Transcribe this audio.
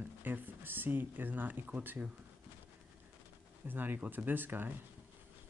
If c is not equal to this guy,